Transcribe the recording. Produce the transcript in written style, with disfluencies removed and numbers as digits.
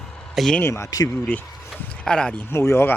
အရင်းတွေမှာဖြူဖြူလေးအဲ့ဒါဒီမှိုရောဂါ။